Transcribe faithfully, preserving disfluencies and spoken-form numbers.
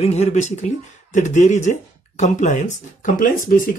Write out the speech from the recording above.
Here basically that there is a compliance. Compliance basically.